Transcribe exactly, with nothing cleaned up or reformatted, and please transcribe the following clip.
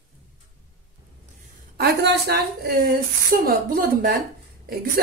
Arkadaşlar e, sumu buladım ben. E, güzel.